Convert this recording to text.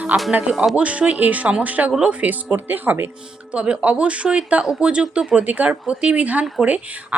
আপনাকে অবশ্যই এই সমস্যাগুলো ফেস করতে হবে। তবে অবশ্যই তা উপযুক্ত প্রতিকার প্রতিবিধান করে।